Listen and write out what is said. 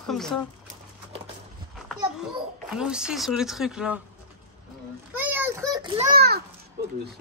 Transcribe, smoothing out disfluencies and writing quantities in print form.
Comme ça. Il y a beaucoup. Nous aussi, sur les trucs là. Il y a un truc là.